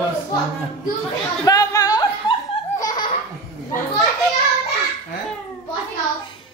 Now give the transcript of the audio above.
Baba.